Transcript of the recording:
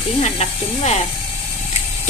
Tiến hành đập chúng vào.